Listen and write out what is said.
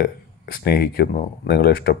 സ്നേഹിക്കുന്നു, നിങ്ങളെ ഇഷ്ടപ്പെടുന്നു.